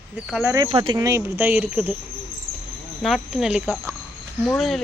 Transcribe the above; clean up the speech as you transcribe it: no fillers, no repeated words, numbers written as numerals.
இது கலரே பார்த்திங்கன்னா இப்படி தான் இருக்குது. நாட்டு நெல்லிக்காய், முழு நெல்லிக்காய்.